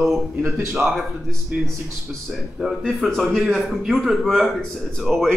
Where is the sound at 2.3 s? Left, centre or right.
Centre.